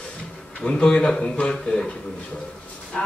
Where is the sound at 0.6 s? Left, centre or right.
Centre.